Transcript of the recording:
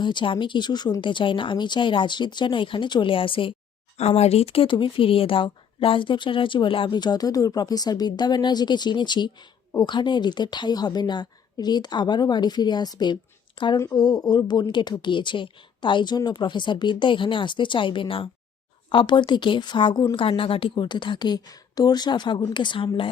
হয়েছে, আমি কিছু শুনতে চাই না, আমি চাই রাজরীত যেন এখানে চলে আসে, আমার রিতকে তুমি ফিরিয়ে দাও। রাজদেব চ্যাটার্জি বলে, আমি যতদূর প্রফেসর বিদ্যা ব্যানার্জিকে চিনেছি ওখানে রিতের ঠাঁই হবে না, রিত আবারও বাড়ি ফিরে আসবে, কারণ ও ওর বোনকে ঠকিয়েছে, তাই জন্য প্রফেসর বিদ্যা এখানে আসতে চাইবে না। অপরদিকে ফাগুন কান্নাকাটি করতে থাকে। তোরসা ফাগুনকে সামলায়।